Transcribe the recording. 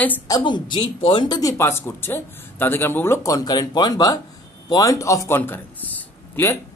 এবং যেই পয়েন্টটা দিয়ে পাস করছে তাদেরকে আমরা বলবো কনকারেন্ট পয়েন্ট বা point of concurrence. Clear?